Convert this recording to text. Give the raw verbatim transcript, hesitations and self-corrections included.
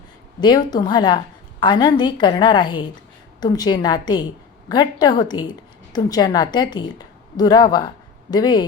देव तुम्हाला आनंदी करणार आहेत. तुमचे नाते घट्ट होतील. तुमच्या नात्यातील दुरावा, द्वेष.